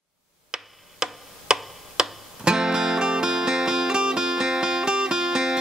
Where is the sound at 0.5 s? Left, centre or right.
Centre.